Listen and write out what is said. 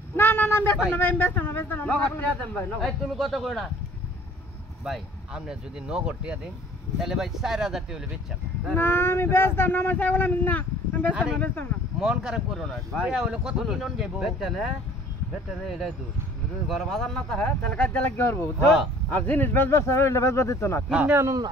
না না না, আমি বেচতাম না ভাই, আমি বেচতাম না, বেচতাম না। নগদ টিয়া দেন ভাই, নগদ। এই তুমি কত কই না ভাই, আপনি যদি নগদ টিয়া দিন তাহলে ভাই 4000 টাকা হলে বেচছেন। না, আমি বেচতাম না, আমার ছাগল আমি না, আমি বেচতাম না, বেচতাম না। মন খারাপ করো না, টিয়া হলে কত কিনন যাইবো। বেচতে নে, বেচতে নে, এটাই দোষ। যদি ঘরে বাজার না থাকে তাহলে কাজ লাগিয়ে করবো, বুঝছো? আর জিনিস বেচবার হইলে বেচবা দিত না, কিনে আনুন।